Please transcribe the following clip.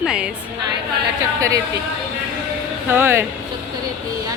नाहीस? नाही, मला चक्कर येते. होय. चक्कर येते.